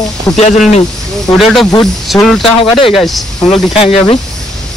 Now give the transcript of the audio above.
खुटिया झुलनी उधर तो भूत झूलता होगा रे गाइस, हम लोग दिखाएंगे अभी।